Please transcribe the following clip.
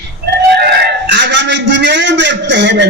আগামী দিনেও ব্যর্থ হবে।